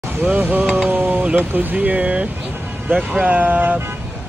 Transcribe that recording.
Whoa, look who's here. The crab.